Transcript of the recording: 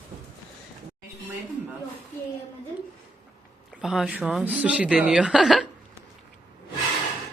Hiç bunu yedin mi? Yok, yiyemedim. Bahar şu an sushi deniyor.